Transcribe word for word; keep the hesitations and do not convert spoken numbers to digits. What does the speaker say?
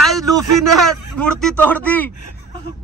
Luffy ने मूर्ति तोड़ दी।